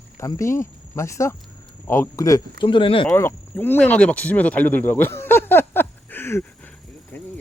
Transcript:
담비 맛있어? 근데 좀 전에는 막 용맹하게 막 짖으면서 달려들더라고요. 괜히.